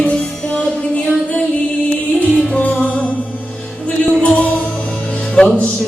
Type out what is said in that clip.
Так неодолима в любом волшебном.